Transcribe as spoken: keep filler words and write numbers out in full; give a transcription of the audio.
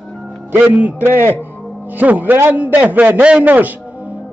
Que entre sus grandes venenos.